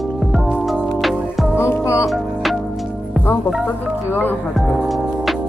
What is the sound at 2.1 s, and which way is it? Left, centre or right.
Music, centre.